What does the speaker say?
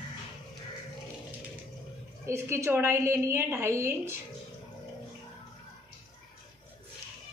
इसकी चौड़ाई लेनी है 2.5 इंच।